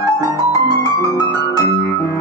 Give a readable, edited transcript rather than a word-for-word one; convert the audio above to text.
(no speech)